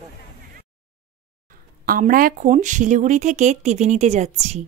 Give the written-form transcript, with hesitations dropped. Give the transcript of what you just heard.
আমরা এখন শিলিগুড়ি থেকে ত্রিবেণীতে যাচ্ছি।